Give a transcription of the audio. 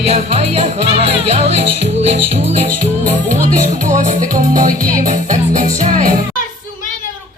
Яга, яга, я лечу, лечу, лечу, будеш хвостиком моїм, так звичайно. Ось у мене в руках.